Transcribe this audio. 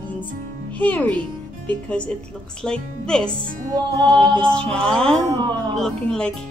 Means hairy because it looks like this. Wow. With the strand looking like